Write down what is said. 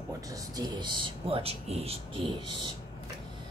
What is this? What is this?